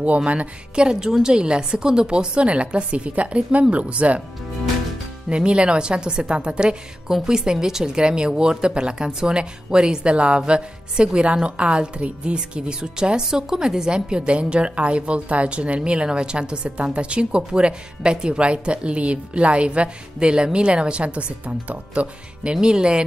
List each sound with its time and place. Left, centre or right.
0.0 s a woman's voice: right
0.8 s a woman's voice: centre; by 4.2 s right
5.3 s a woman's voice: right